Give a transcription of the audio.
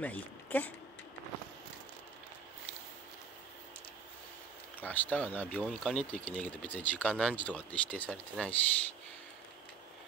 まあ、いっか。明日はな、病院行かねえといけねえけど、別に時間何時とかって指定されてないし。